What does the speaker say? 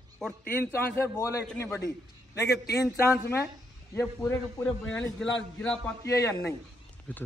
और 3 चांस है, बॉल है इतनी बड़ी। देखिए 3 चांस में ये पूरे के पूरे 42 गिलास गिरा पाती है या नहीं।